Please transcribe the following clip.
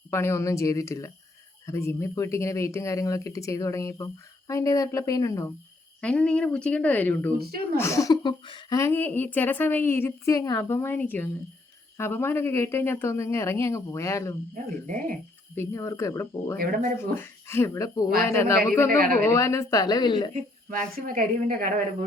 പണിയൊന്നും ചെയ്തിട്ടില്ല. അപ്പോൾ ജിമ്മിൽ പോയിട്ട് ഇങ്ങനെ വെയിറ്റും കാര്യങ്ങളൊക്കെ ഇട്ട് ചെയ്തു തുടങ്ങിയപ്പോൾ അതിന്റേതായിട്ടുള്ള പെയിൻ ഉണ്ടാവും. അതിനൊന്നും ഇങ്ങനെ പുച്ഛിക്കേണ്ട കാര്യമുണ്ടോ? പുച്ഛിച്ചൊന്നുമല്ല. അങ്ങ് ഈ ചില സമയം ഇരുത്തി അങ്ങ് അപമാനിക്കും. അങ്ങ് അപമാനമൊക്കെ കേട്ട് കഴിഞ്ഞാൽ തോന്നുന്നു അങ്ങ് ഇറങ്ങി അങ്ങ് പോയാലോ. പിന്നെ പിന്നെ അവർക്ക് എവിടെ പോവാൻ, എവിടം വരെ പോകും? എവിടെ പോവാനാ, മാക്സിമം കരീമിന്റെ നമുക്കൊന്നും കട വരെ. പോവാനും സ്ഥലമില്ല. മാക്സിമം കരീമിന്റെ കട വരെ.